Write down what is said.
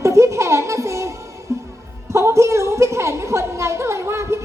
แต่พี่แผนน่ะสิ เพราะว่าพี่รู้พี่แผนเป็นคนยังไงก็เลยว่าพี่